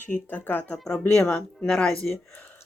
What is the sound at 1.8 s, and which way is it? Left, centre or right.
Speech, centre.